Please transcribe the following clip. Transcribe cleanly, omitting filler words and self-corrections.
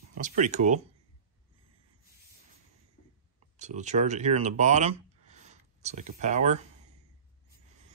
That's pretty cool. So we'll charge it here in the bottom. Looks like a power.